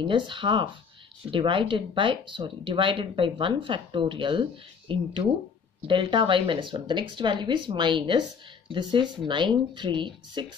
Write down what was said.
Minus half divided by 1 factorial into delta y minus 1. The next value is minus, this is 936.